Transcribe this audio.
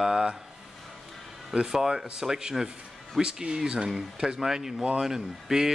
With a selection of whiskies and Tasmanian wine and beer.